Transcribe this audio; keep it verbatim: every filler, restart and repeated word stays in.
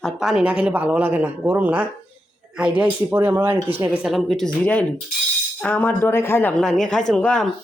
আর পানি না খেলে ভালো লাগে না, গরম না। আইডিয়া আইসি পরে আমরা পানি তৃষ্ণা পেয়েছিলাম, একটু জিরাইলি। আমার ডরে খাইলাম না, নিয়ে খাইছেন গো আম।